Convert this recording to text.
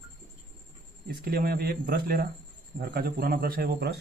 इसके लिए मैं अभी एक ब्रश ले रहा, घर का जो पुराना ब्रश है वो ब्रश।